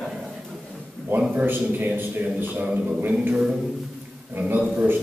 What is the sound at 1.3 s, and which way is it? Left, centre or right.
A man's voice, right.